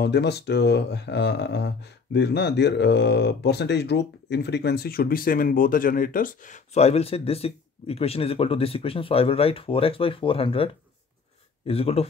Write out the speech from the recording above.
They must their percentage droop in frequency should be same in both the generators. So I will say this equation is equal to this equation. So I will write 4x by 400 is equal to